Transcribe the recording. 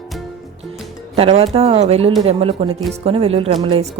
తర్వాత వెల్లుల్లి రెమ్మలు కొన్ని తీసుకొని వెల్లుల్లి రెమ్మలు వేసుకొని.